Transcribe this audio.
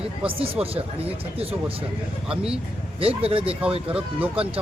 35 वर्ष आणि हे 36 वर्ष आम्ही वेगवेगळे देखावे करत लोकांच्या.